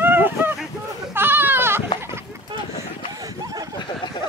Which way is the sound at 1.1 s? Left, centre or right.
Right.